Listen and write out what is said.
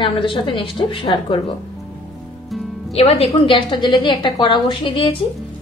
আপনাদের সাথে next step share করব। এবার দেখুন গ্যাসটা জ্বেলে দিয়ে একটা কড়া বসিয়ে দিয়েছি।